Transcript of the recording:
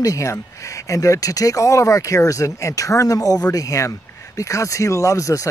To Him and to take all of our cares and turn them over to Him because He loves us.